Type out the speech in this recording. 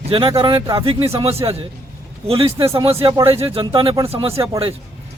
જેના કારણે ટ્રાફિકની સમસ્યા છે, પોલીસને સમસ્યા પડે છે, જનતાને પણ સમસ્યા પડે છે.